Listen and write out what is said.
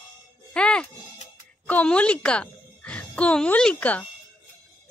হ্যাঁ, কমলিকা, কমলিকা।